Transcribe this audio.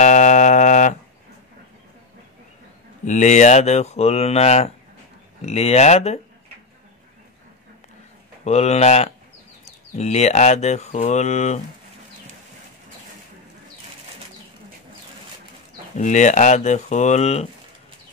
লিয়াদখুলনা, Liyad Khulna, লিয়াদখুল, লিয়াদখুল।